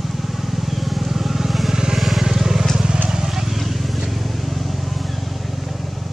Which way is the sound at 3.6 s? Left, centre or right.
Centre.